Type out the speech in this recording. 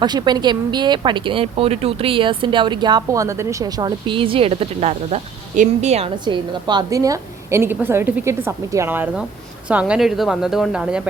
പക്ഷേ ഇപ്പോൾ എനിക്ക് MBA പഠിക്കുന്ന, ഇപ്പോൾ ഒരു 2-3 ഇയേഴ്സിന്റെ ആ ഒരു ഗ്യാപ്പ് വന്നതിന് ശേഷമാണ് PG എടുത്തിട്ടുണ്ടായിരുന്നത്. MBA ആണ് ചെയ്യുന്നത്. അപ്പോൾ അതിന് എനിക്കിപ്പോൾ സർട്ടിഫിക്കറ്റ് സബ്മിറ്റ് ചെയ്യണമായിരുന്നു. സോ അങ്ങനെ ഒരു ഇത് വന്നതുകൊണ്ടാണ് ഞാൻ.